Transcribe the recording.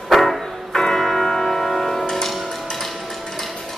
(no speech)